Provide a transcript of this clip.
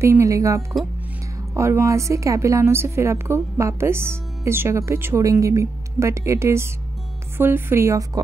पे ही मिलेगा आपको। और वहाँ से कैपिलानो से फिर आपको वापस इस जगह पे छोड़ेंगे भी, but it is full free of cost.